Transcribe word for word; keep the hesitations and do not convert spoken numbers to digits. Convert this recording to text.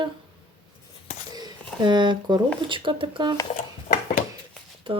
Е, коробочка така.